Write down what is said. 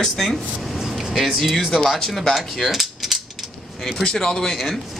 First thing is you use the latch in the back here, and you push it all the way in.